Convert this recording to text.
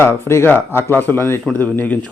ఫ్రీగా ఆ క్లాసులు అనేటువంటిది వినియోగించుకోవచ్చు.